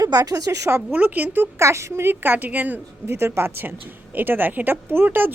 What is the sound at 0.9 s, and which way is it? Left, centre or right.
Speech, right.